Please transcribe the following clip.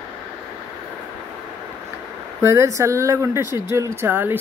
Weather చల్లగా ఉంటే షిజ్జులకు చాలా.